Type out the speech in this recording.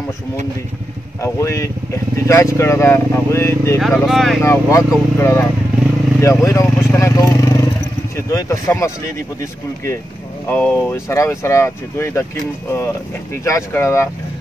ماشومان دي، هغوی احتجاج کړی ده، هغوی د کلاسونو نه واک اوټ کړی ده. د هغوی نه پوښتنه کوو چې دوی ته څه مسلې دي په دې سکول کې او سره چې دوی د کوم احتجاج کړی ده.